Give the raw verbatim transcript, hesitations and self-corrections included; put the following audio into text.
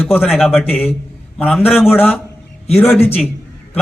ఎక్కువ అవుతున్నాయి కాబట్టి మనందరం కూడా ఈ రోజు నుంచి.